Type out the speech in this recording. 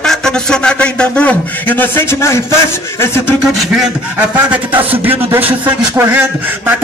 Mata, não sou nada, ainda morro. Inocente morre fácil, esse truque eu desvendo. A farda que tá subindo, deixa o sangue escorrendo. Mata.